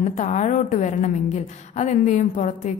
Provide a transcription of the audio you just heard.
താഴോട്ട് വരണമെങ്കിൽ അതെന്ത് ചെയ്യും? പുറത്തേക്ക്.